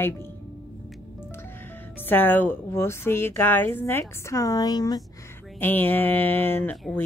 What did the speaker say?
Maybe. So we'll see you guys next time, and we